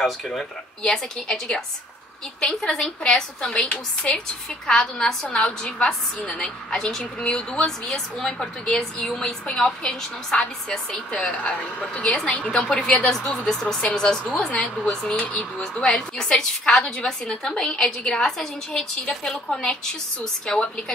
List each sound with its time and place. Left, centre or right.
0.0 s speech: centre
2.6 s speech: centre